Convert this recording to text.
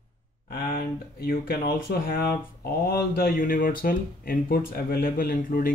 And you can also have all the universal inputs available, including